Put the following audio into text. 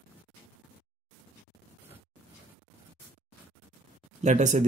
Let us say